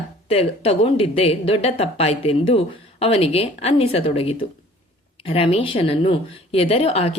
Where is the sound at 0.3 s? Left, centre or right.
Left.